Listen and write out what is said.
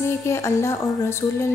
कि अल्लाह और रसूल।